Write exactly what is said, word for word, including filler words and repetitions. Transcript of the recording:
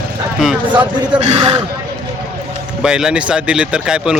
हम्म. साथ दिली तर. बैलांनी साथ दिली तर काय पण.